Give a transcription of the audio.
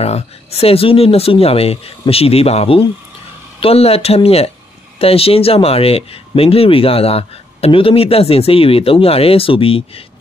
တာဆယ်စုနှစ်နှစ်စုမျှပဲမရှိသေးပါဘူး။သွက်လက်ထက်မြက်တန်ရှင်းကြမှာတဲ့မိန်းကလေးတွေကသာအမျိုးသမီးတန့်စင်ဆေးရည်တွေသုံးကြတယ်ဆိုပြီး။